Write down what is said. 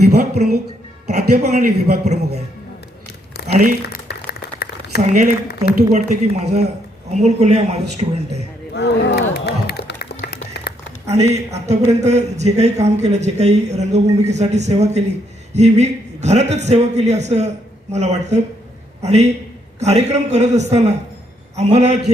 विभाग प्रमुख, प्राध्यापक आणि विभाग प्रमुख आहे. आणि सांगायला कौतुक वाटतं की माझा अमोल कोल्हे हा माझा स्टुडंट आहे. आणि आतापर्यंत जे काही काम केलं, जे काही रंगभूमिकेसाठी सेवा केली, ही मी घरातच सेवा केली असं मला वाटतं. आणि कार्यक्रम करत असताना आम्हाला जे